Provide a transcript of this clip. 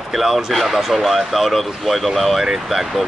Hetkellä on sillä tasolla, että odotus voitolle on erittäin kova.